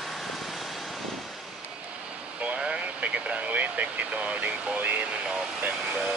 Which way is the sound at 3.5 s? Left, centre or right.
Right.